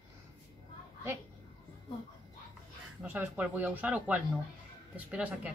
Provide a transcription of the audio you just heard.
No sabes cuál voy a usar o cuál no. Te esperas a que